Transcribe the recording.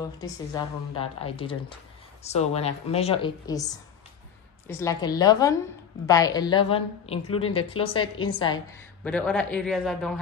This is a room that I didn't. So when I measure it, it's like 11 by 11, including the closet inside, but the other areas I don't.